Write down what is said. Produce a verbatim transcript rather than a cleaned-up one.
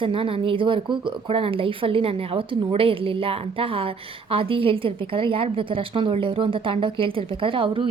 ನಾನು ಇದುವರೆಗೂ ಕೂಡ ನನ್ನ ಲೈಫಲ್ಲಿ ನಾನು ಯಾವತ್ತೂ ನೋಡೇ ಇರಲಿಲ್ಲ ಅಂತ ಆದಿ ಹೇಳ್ತಿರ್ಬೇಕಾದ್ರೆ, ಯಾರು ಬ್ರದರ್ ಅಷ್ಟೊಂದು ಒಳ್ಳೆಯವರು ಅಂತ ತಾಂಡವ್ ಕೇಳ್ತಿರ್ಬೇಕಾದ್ರೆ ಅವರು.